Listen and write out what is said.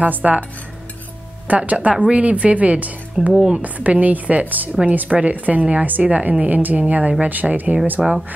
Has that really vivid warmth beneath it when you spread it thinly. I see that in the Indian yellow red shade here as well.